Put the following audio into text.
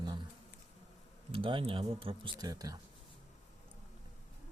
Дані або пропустити.